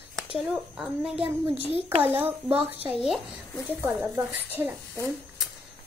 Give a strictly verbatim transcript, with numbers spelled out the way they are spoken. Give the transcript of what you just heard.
चलो अब मैं क्या, मुझे कलर बॉक्स चाहिए, मुझे कलर बॉक्स अच्छे लगते हैं।